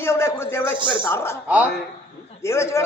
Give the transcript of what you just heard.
బియ్యం లేకుండా దేవుడు వచ్చి పెడతారా? దేవుడు వచ్చి.